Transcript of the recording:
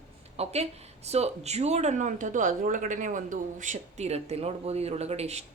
Okay, so ಜಿಯೋಡ್ ಅನ್ನುವಂಥದ್ದು ಅದರೊಳಗಡೆ ಒಂದು ಶಕ್ತಿ ಇರುತ್ತೆ. ನೋಡ್ಬೋದು, ಇದರೊಳಗಡೆ ಎಷ್ಟು.